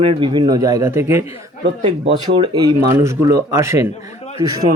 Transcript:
বিভিন্ন জায়গা থেকে প্রত্যেক বছর এই মানুষগুলো আসেন কৃষ্ণ।